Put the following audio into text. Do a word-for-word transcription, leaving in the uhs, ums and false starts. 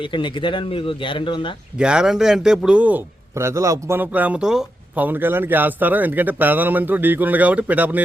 ఇక్కడ నెగ్గుతాడని మీకు గ్యారంటీ ఉందా? గ్యారంటీ అంటే ఇప్పుడు ప్రజల అభిమాన ప్రేమతో పవన్ కళ్యాణ్కి వేస్తారు. ఎందుకంటే ప్రధానమంత్రి ఢీకొన్నాడు కాబట్టి పిఠాపురం.